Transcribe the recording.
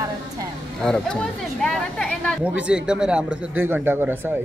Out of 10. Out of 10. Movie चाहिँ एकदमै राम्रो थियो, 2 घन्टाको रहेछ।